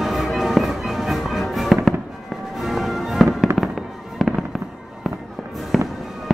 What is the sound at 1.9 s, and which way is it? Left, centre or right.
Fireworks, centre.